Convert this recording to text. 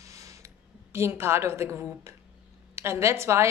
being part of the group. And that's why